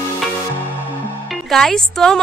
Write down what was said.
guys तो हम